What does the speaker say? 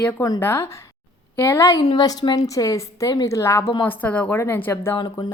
చేయకుండా ఎలా ఇన్వెస్ట్మెంట్ చేస్తే మీకు లాభం వస్తుందో కూడా నేను చెప్దాం అనుకున్నాను.